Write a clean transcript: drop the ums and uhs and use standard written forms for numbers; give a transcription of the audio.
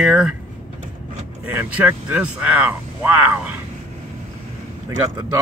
Here and check this out. Wow. They got the